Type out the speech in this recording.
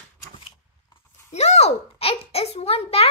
No, it is one.